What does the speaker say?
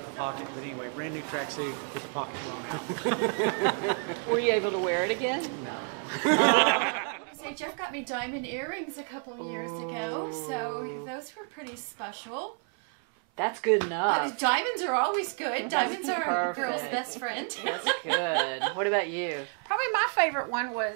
Pocket, but anyway, brand new tracksuit with the pocket blown out. Were you able to wear it again? No. Say, Jeff got me diamond earrings a couple years ago, so those were pretty special. That's good enough. Diamonds are always good. Diamonds are a girl's best friend. That's good. What about you? Probably my favorite one was.